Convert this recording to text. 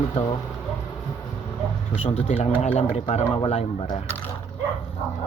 Ito, susundutin lang ng alambre para mawala yung bara.